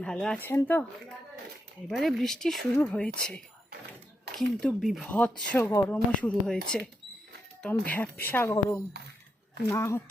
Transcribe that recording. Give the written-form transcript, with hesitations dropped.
ভালো আছেন তো? এবারে বৃষ্টি শুরু হয়েছে, কিন্তু বীভৎস গরমও শুরু হয়েছে, একদম ভ্যাপসা গরম। না।